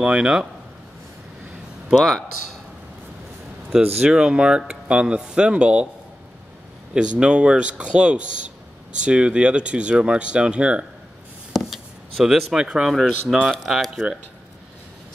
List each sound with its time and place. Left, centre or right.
0.0 s speech: centre
1.9 s a man's voice: centre
3.7 s speech: centre
6.9 s speech: centre
11.5 s chop: centre
13.3 s a man's voice: centre